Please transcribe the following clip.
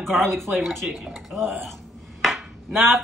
Garlic flavored chicken. Ugh. Not.